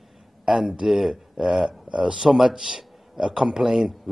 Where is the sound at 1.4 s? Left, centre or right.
Right.